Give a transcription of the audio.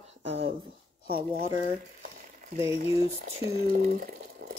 Of hot water. They use two.